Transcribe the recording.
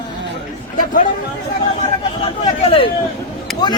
त्या फडणवीसनी सगळं मराठ्याचं वाटोळं केलंय.